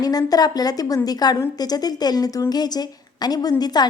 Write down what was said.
आणि नंतर आपल्याला ती बुंदी काढून त्याच्यातील तेल नितळून घ्यायचे आणि बुंदी.